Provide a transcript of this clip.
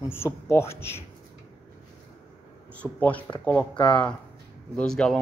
Um suporte. Um suporte para colocar 2 galões.